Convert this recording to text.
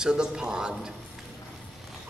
To the pond.